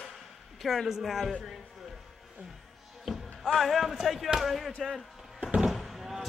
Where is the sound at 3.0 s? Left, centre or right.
Centre.